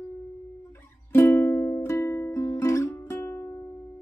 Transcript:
(no speech)